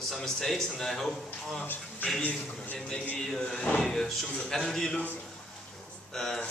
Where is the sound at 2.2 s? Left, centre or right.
Left.